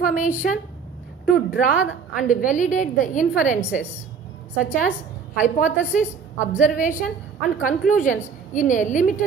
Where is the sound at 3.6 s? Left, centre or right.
Centre.